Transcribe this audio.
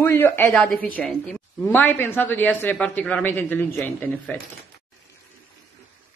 Luglio è da deficienti. Mai pensato di essere particolarmente intelligente, in effetti.